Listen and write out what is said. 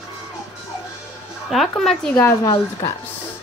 I'll come back to you guys when I lose the cops.